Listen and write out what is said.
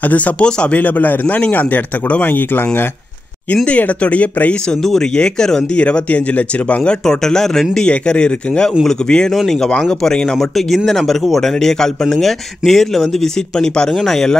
அது சப்போஸ் அவைலபிளாக இருந்தால் நீங்கள் அந்த இடத்த கூட வாங்கிக்கலாங்க. இந்த இடத்துடைய ப்ரைஸ் வந்து ஒரு ஏக்கர் வந்து 25 லட்ச ரூபாங்க. டோட்டலாக 2 ஏக்கர் இருக்குங்க. உங்களுக்கு வேணும், நீங்கள் வாங்க போகிறீங்கன்னா மட்டும் இந்த நம்பருக்கு உடனடியாக கால் பண்ணுங்கள். நேரில் வந்து விசிட் பண்ணி பாருங்கள். நான் எல்லா